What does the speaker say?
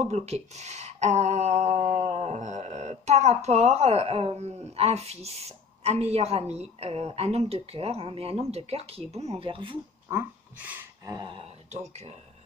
Rebloqué. Par rapport à un fils, un meilleur ami, un homme de cœur, hein, mais un homme de cœur qui est bon envers vous. Hein. Donc,